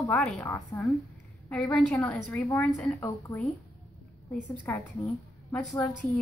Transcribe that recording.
Body awesome. My Reborn channel is Reborns and Oaklee. Please subscribe to me. Much love to you.